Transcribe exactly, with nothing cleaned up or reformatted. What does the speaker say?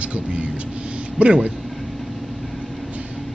Couple years. But anyway.